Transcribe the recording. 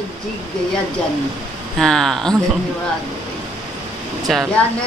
जीत गया जानी। हाँ। धन्यवाद। चल। ध्यान।